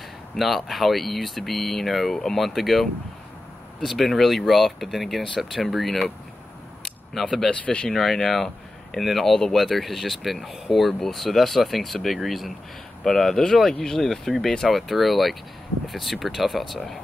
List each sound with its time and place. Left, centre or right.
0.4 s speech: centre
7.2 s speech: centre
7.5 s speech: left
7.9 s speech: centre